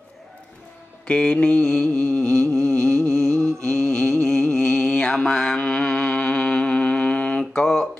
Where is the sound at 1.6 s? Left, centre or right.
Centre.